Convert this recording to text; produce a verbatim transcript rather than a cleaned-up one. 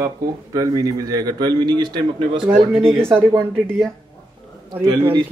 आपको twelve mini मिल जाएगा। Twelve mini की इस टाइम अपने पास ट्वेल्व मिनी की सारी क्वांटिटी है। और ये ट्वेल्व मिनी।